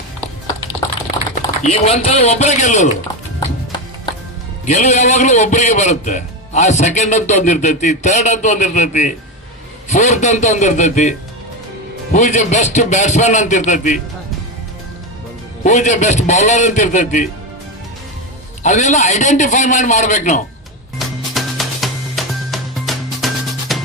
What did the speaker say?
ಈಗ ಒಂದ್ಸಲ ಒಬ್ಬರೇ ಗೆಲ್ಲೋದು. ಗೆಲುವು ಯಾವಾಗಲೂ ಒಬ್ಬರಿಗೆ ಬರುತ್ತೆ. ಆ ಸೆಕೆಂಡ್ ಅಂತ ಒಂದಿರ್ತೈತಿ, ಥರ್ಡ್ ಅಂತ ಒಂದಿರ್ತೈತಿ, ಫೋರ್ತ್ ಅಂತ ಒಂದಿರ್ತೈತಿ, who is a best batsman ಅಂತ ಇರ್ತೈತಿ, who is a best bowler ಅಂತ ಇರ್ತೈತಿ. ಅದನ್ನೆಲ್ಲ ಐಡೆಂಟಿಫೈ ಮಾಡಿ ಮಾಡ್ಬೇಕು ನಾವು.